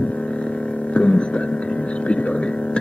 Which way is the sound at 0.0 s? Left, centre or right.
Left.